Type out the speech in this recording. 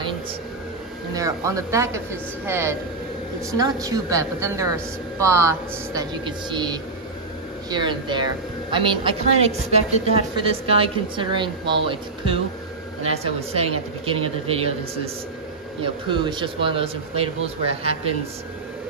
And there on the back of his head, it's not too bad, but then there are spots that you can see here and there. I mean, I kind of expected that for this guy, considering, well, it's poo. And as I was saying at the beginning of the video, this is, you know, poo is just one of those inflatables where it happens.